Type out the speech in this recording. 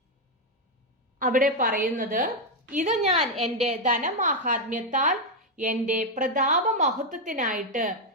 അവിടെ പറയുന്നത്, ഇത് ഞാൻ എന്റെ ധനമാഹാത്മ്യത്താൽ എന്റെ പ്രതാപ മഹത്വത്തിനായിട്ട്.